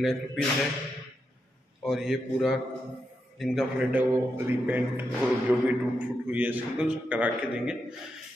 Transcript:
Lakh rupees है। और ये पूरा जिनका फ्लैट है वो रिपेंट और जो भी टूट फूट हुई है इसकी तो सब करा के देंगे।